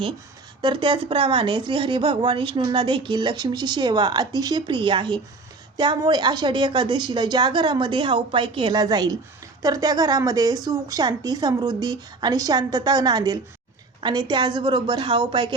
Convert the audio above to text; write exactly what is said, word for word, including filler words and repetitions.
तर त्याचप्रमाणे श्रीहरी भगवान विष्णूंना देखील लक्ष्मीची सेवा अतिशय प्रिय आहे. त्यामुळे आषाढी एकादशीला ज्या घरामध्ये हा उपाय केला जाईल तर त्या घरामध्ये सुख, शांती, समृद्धी आणि शांतता नांदेल. आणि त्याचबरोबर हा उपाय.